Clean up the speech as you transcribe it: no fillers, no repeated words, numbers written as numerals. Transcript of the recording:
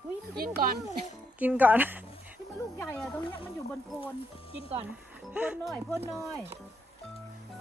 กินก่อน กินก่อน ที่มันลูกใหญ่อะตรงเนี้ยมันอยู่บนโพน กินก่อน โพนน้อยโพนน้อย